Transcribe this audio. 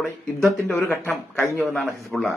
യുദ്ധത്തിന്റെ ഒരു ഘട്ടം കഴിഞ്ഞുവെന്നാണ് ഹിസ്ബുള്ള.